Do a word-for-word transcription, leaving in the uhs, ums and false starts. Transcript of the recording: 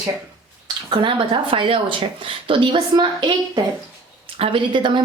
છે, ઘણા બધા ફાયદાઓ છે. તો દિવસમાં એક ટાઈમ આવી રીતે તમે.